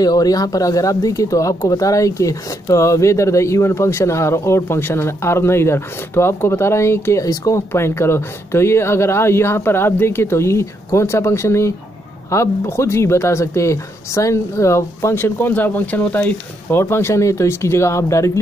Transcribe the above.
और यहाँ पर अगर आप देखें तो आपको बता रहा है कि whether the even function or odd function or neither, तो आपको बता रहा है कि इसको फाइंड करो। तो ये अगर यहाँ पर आप देखें तो ये कौन सा फंक्शन है, आप खुद ही बता सकते हैं। साइन फंक्शन कौन सा फंक्शन होता है, ऑड फंक्शन है, तो इसकी जगह आप डायरेक्टली।